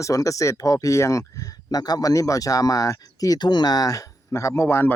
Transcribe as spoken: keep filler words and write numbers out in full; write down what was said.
สวนเกษตรพอเพียงนะครับ วันนี้บ่าวชามาที่ทุ่งนานะครับ เมื่อวานบ่าว